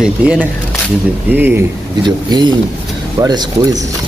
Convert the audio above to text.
DVD, né? DVD, videogame, várias coisas.